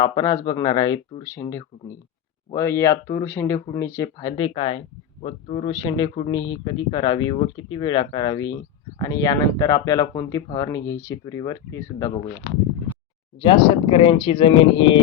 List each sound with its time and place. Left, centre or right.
0.0 s speech: centre
13.4 s speech: left